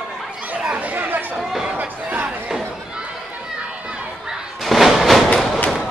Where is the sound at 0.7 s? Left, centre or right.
Right.